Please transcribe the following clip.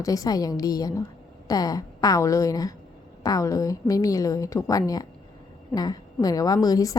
ใจใส่อย่างดีอะเนาะแต่เปล่าเลยนะ เปล่าเลยไม่มีเลยทุกวันเนี้ย นะเหมือนกับว่ามือที่